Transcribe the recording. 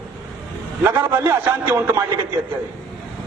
ನಗರದಲ್ಲಿ ಅಶಾಂತಿ ಉಂಟು ಮಾಡ್ಲಿಕ್ಕೆ ಅಂತ ಹೇಳಿ.